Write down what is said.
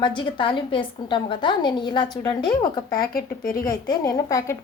మజ్జిగ తాలింపు వేసుకుంటాం కదా, నేను ఇలా చూడండి ఒక ప్యాకెట్ పెరుగు అయితే నేను ప్యాకెట్.